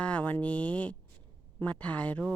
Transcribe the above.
วันนี้ มาถ่ายรูป